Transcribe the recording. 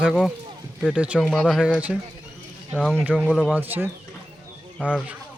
দেখো পেটের চোখ বাঁধা হয়ে গেছে, রাউন্ড চোঙগুলো বাঁধছে। আর।